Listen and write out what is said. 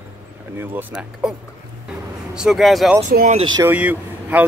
Our new little snack. Oh. So guys, I also wanted to show you how